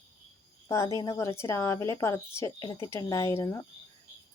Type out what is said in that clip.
അപ്പോൾ അതിൽ നിന്ന് കുറച്ച് രാവിലെ പറിച്ച് എടുത്തിട്ടുണ്ടായിരുന്നു.